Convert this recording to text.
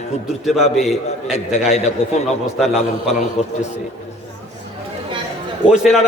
কুদরতি ভাবে এক জায়গায় এটা গোপন অবস্থায় লালন পালন করতেছে। ওই ছেলেটা।